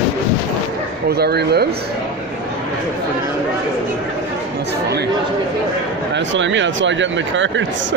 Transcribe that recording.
Oh, is that where he lives? That's funny. That's what I mean. That's why I get in the cards.